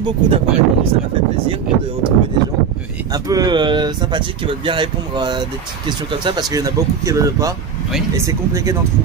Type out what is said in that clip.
Beaucoup d'avoir répondu, ça m'a fait plaisir de retrouver des gens un peu sympathiques qui veulent bien répondre à des petites questions comme ça parce qu'il y en a beaucoup qui ne veulent pas. Oui. Et c'est compliqué d'en trouver.